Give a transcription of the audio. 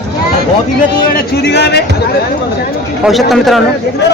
पाहू शकता मित्रांनो.